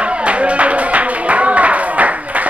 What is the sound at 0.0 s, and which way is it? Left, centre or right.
Clapping, right.